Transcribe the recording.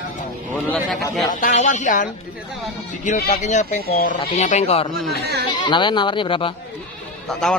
Oh, 18 50, guys. Tawar sih an. Sikil kakinya pengkor. Kakinya pengkor. Nawarnya berapa? Tak tawar.